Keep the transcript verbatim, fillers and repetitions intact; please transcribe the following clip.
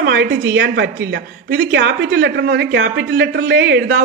ആയിട്ട് ചെയ്യാൻ പറ്റില്ല. അപ്പൊ ഇത് ക്യാപിറ്റൽ ലെറ്റർ എന്ന് പറഞ്ഞാൽ ക്യാപിറ്റൽ ലെറ്ററിലേ എഴുതാവൂ.